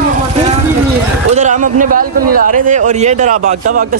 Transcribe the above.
उधर हम अपने बैल को निला रहे थे और ये इधर आप भागता भागता।